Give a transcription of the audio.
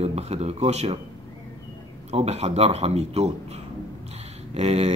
להיות בחדר כושר או בחדר המיטות.